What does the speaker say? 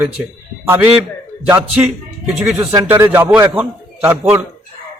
হয়েছে। আমি যাচ্ছি, কিছু কিছু সেন্টারে যাব এখন, তারপর।